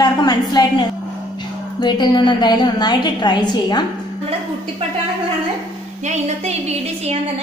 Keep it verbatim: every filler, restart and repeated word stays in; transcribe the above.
എല്ലാവർക്കും മനസ്സിലായിട്ടുണ്ട്. വീട്ടിൽ നിന്ന് എന്തായാലും നന്നായിട്ട് ട്രൈ ചെയ്യാം. നമ്മുടെ കുട്ടിപ്പട്ടാളങ്ങളാണ്. ഞാൻ ഇന്നത്തെ ഈ വീഡിയോ ചെയ്യാൻ തന്നെ.